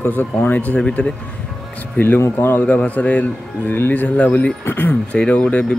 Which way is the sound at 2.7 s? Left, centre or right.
Left.